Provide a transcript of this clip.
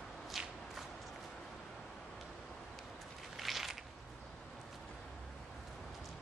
(no speech)